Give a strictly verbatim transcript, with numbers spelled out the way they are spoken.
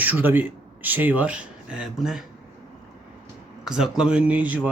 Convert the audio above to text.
Şurada bir şey var. Ee, bu ne? Kızaklama önleyici var.